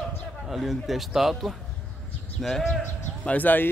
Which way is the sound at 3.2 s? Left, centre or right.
Left.